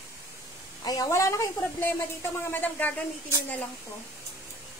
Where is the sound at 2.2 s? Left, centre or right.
Left.